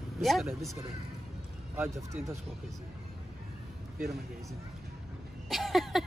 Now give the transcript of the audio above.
Biska dheh, biska dheh. Waa jaftay, intaas ku okaysay. Fiir magaciisa.